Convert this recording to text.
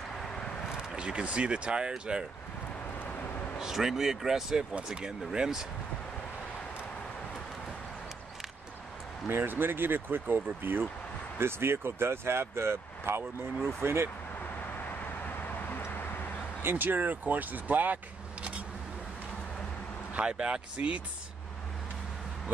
As you can see, the tires are extremely aggressive. Once again, the rims. Mirrors. I'm going to give you a quick overview. This vehicle does have the power moonroof in it. Interior, of course, is black. High back seats.